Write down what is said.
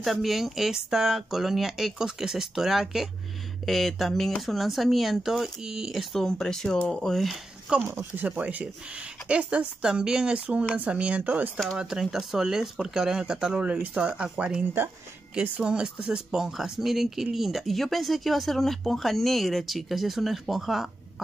También esta colonia Ecos, que es Estoraque, también es un lanzamiento y estuvo a un precio cómodo, si se puede decir. Esta también es un lanzamiento, estaba a 30 soles, porque ahora en el catálogo lo he visto a 40, que son estas esponjas. Miren qué linda. Y yo pensé que iba a ser una esponja negra, chicas, y es una esponja